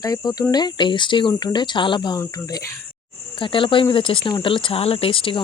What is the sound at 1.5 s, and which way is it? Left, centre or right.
Speech, left.